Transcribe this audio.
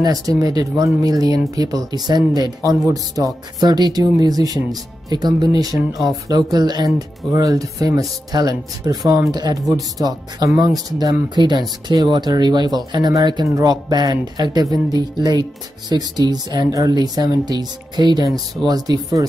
An estimated 1 million people descended on Woodstock. 32 musicians, a combination of local and world-famous talent, performed at Woodstock. Amongst them Creedence Clearwater Revival, an American rock band active in the late 60s and early 70s. Creedence was the first